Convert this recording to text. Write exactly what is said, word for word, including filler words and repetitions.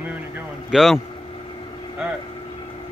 Me when you're going. Go. All right.